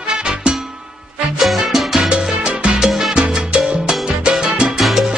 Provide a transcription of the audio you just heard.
(no speech)